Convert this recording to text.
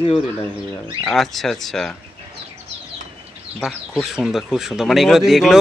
Red-eye হয়ে যাবে। আচ্ছা আচ্ছা, বাহ, খুব সুন্দর, খুব সুন্দর। মানে এগুলো দেখলেও।